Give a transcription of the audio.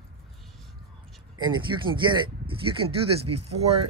And if you can get it, if you can do this before